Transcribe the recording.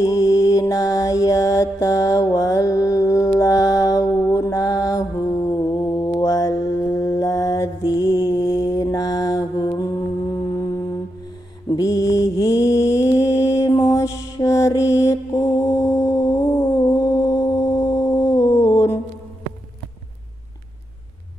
Yatawallawnahu walladzina hum bihi musyrikun.